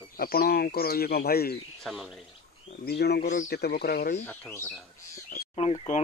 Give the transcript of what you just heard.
ଆପଣଙ୍କର ଇଏ କ'ଣ ଭାଇ? ସାନ ଭାଇ। ଦି ଜଣଙ୍କର କେତେ ବଖରା ଘର ଇଏ? 8 ବଖରା। ଆପଣଙ୍କ କ'ଣ?